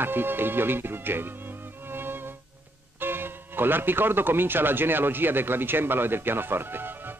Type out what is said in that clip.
E i violini Ruggeri. Con l'arpicordo comincia la genealogia del clavicembalo e del pianoforte.